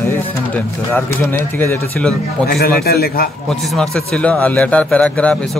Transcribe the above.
এই সেন্টেন্স, আর কিছু নেই, ঠিক আছে। এটা ছিল 25 লেটার লেখা। 25 মার্কসের ছিল। আর লেটার, প্যারাগ্রাফ এসব।